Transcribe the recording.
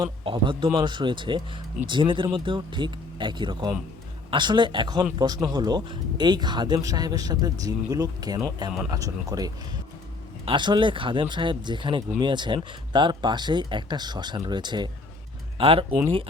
অবাধ্য মানুষ রয়েছে, জিনেদের মধ্যেও ঠিক একই রকম। আসলে এখন প্রশ্ন হলো, এই খাদেম সাহেবের সাথে জিনগুলো কেন এমন আচরণ করে? আসলে খাদেম সাহেব যেখানে ঘুমিয়ে আছেন তার পাশেই একটা শ্মশান রয়েছে, আর উনি